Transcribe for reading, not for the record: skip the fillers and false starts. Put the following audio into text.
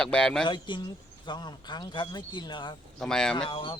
จักแบรนด์ไหม เคยกินสองสามครั้งครับ ไม่กินแล้วครับ ทำไมอ่ะไม่ คาวครับ